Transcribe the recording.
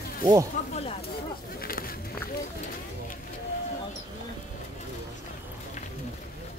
Oh.